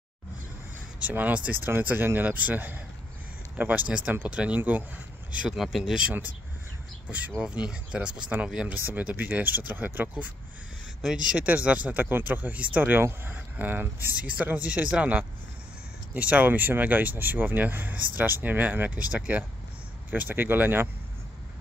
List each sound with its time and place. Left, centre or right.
0.9 s speech: right
5.6 s speech: centre
7.1 s speech: centre
11.3 s speech: centre
14.1 s speech: centre